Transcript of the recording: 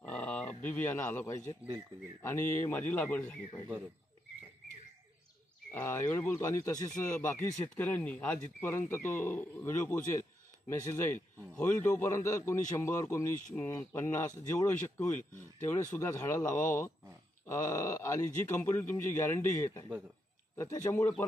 B बियाणं आलं पाहिजे. बिलकुल बिलकुल. आणि माझी लागवड झाली पाहिजे. एवढं बोलतो. आणि तसेच बाकी शेतकऱ्यांनी आज जिथपर्यंत तो व्हिडिओ पोहोचेल, मेसेज जाईल, होईल तोपर्यंत कोणी 100, कोणी 50, जेवढं शक्य होईल तेवढे सुद्धा झाडं लावावं. आणि जी कंपनी तुमची गॅरंटी घेत आहे, तर त्याच्यामुळे परत.